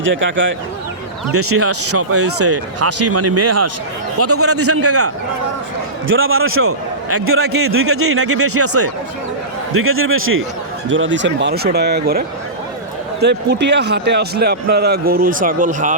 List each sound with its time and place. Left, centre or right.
0.2 s a man's voice: right